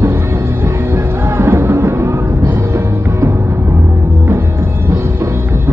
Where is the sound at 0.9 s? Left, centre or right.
Right.